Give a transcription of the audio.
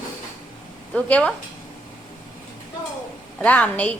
તું કેવો? રામ ને.